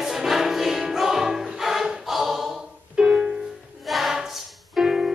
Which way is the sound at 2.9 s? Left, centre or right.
Centre.